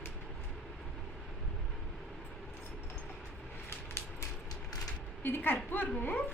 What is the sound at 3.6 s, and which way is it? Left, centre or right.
Vehicle, left.